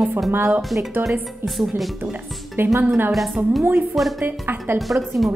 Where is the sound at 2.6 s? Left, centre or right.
Right.